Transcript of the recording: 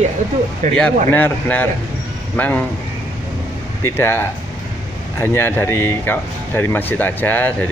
Ya, itu dari luar. Ya, Benar, benar. Memang tidak hanya dari masjid aja, dari